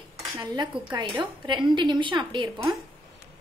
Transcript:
நல்லா குக் ஆகிடும். 2 நிமிஷம் அப்படியே இருப்போம்.